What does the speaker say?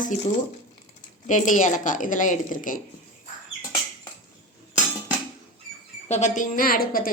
பூ, 2 ஏலக்காய் இதெல்லாம் எடுத்திருக்கேன். இப்போ பார்த்திங்கன்னா அடுப்பு பற்ற.